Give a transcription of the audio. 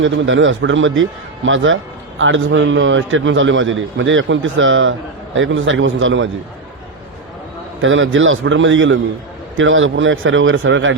तुम्ही धानवे हॉस्पिटलमध्ये माझा 8 दिवसापासून स्टेटमेंट चालू आहे माझी, म्हणजे 29 तारखेपासून चालू आहे माझी. त्याच्यानंतर जिल्हा हॉस्पिटलमध्ये गेलो मी, तिकडे माझं पूर्ण एक्सरे वगैरे सगळं काढलं.